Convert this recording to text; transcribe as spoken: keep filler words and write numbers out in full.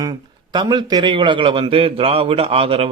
தமிழ் திரையுலகில் வந்து திராவிட ஆதரவு.